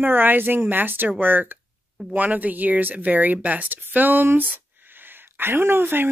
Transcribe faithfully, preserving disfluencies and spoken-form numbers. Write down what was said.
Mesmerizing masterwork, one of the year's very best films. I don't know if I